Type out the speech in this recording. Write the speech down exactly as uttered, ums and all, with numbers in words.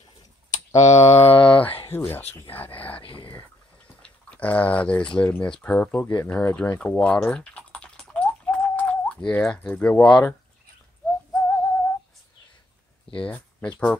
Uh, who else we got out here? Uh, there's little Miss Purple getting her a drink of water. Yeah, good water. Yeah, Miss Purple.